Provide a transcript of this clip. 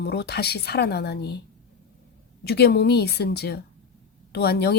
다시 살아나나니 육의 몸이 있은즉 또한 영의